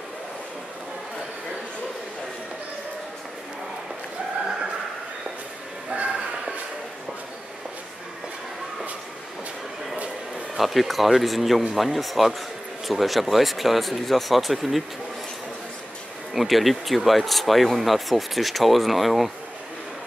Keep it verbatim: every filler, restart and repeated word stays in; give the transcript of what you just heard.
Ich habe hier gerade diesen jungen Mann gefragt, zu welcher Preisklasse dieser Fahrzeug hier liegt. Und der liegt hier bei zweihundertfünfzigtausend Euro.